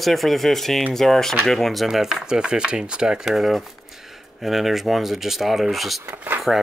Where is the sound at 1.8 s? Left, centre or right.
Centre.